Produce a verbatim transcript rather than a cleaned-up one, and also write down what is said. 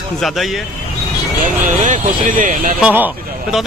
ज़्यादा ही है। हाँ हाँ।